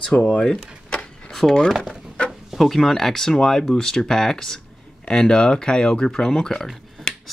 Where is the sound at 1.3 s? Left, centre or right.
Centre.